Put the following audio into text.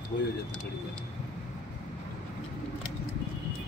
વયો જતો ઘડીક વાર.